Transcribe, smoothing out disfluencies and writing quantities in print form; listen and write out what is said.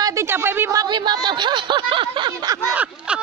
ที่จะไปวิบวับวิบวับกับเขา